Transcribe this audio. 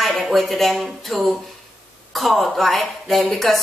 Then wait them to cold, right? Then because.